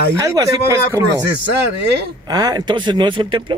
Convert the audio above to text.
Algo así, pues, como procesar, ¿eh? Ah, entonces no es un templo.